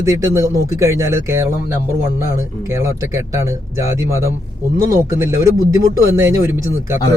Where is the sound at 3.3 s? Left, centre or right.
Centre.